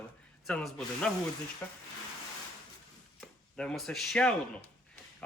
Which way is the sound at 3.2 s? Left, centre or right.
Centre.